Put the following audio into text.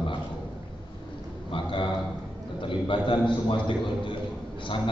Maka keterlibatan semua stakeholder sangat.